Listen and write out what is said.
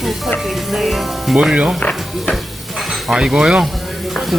오빠도 있어요. 뭘요? 아, 이거요?